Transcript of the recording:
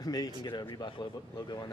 Maybe you can get a Reebok logo on